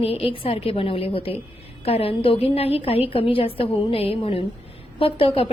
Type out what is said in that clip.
एकसारखे बनवले होते, कारण दोघींनाही काही कमी जास्त होऊ नये म्हणून. फक्त.